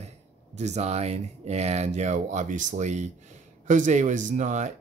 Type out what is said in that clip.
design, and, you know, obviously Jose was not